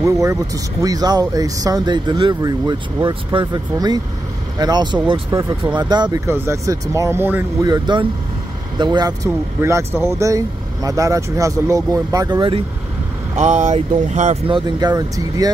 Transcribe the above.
We were able to squeeze out a Sunday delivery, which works perfect for me and also works perfect for my dad, because that's it. Tomorrow morning we are done. Then we have to relax the whole day. My dad actually has the load going back already. I don't have nothing guaranteed yet.